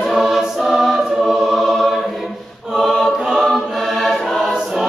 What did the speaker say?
Us adore him. Oh, come, let us